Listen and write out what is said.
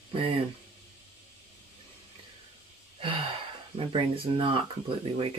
Man, my brain is not completely awake.